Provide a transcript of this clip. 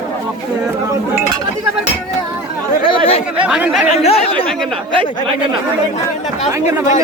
ভাঙেন না।